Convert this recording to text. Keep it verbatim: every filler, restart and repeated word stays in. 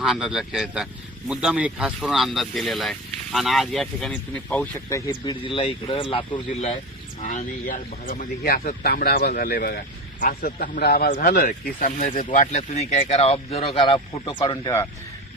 हा अंदाज लक्षात यायचा. मुद्दाम हे खास करून अंदाज दिलेला आहे. आणि आज या ठिकाणी तुम्ही पाहू शकता, हे बीड जिल्हा, इकडं लातूर जिल्हा आहे आणि या भागामध्ये हे असं तांबडा आभाळ झालंय बघा. असं तांबडा आभाळ झालं की समजायचं. वाटलं तुम्ही काय करा, ऑब्झर्व करा, फोटो काढून ठेवा.